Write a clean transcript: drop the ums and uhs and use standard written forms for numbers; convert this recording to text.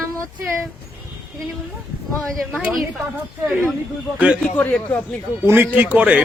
নাম হচ্ছে কি জানি বললো? ওই যে মাহিন ইরফান। কি করে একটু আপনি উনি কি করে?